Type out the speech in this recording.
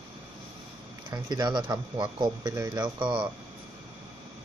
ครั้งที่แล้วเราทำหัวกลมไปเลยแล้วก็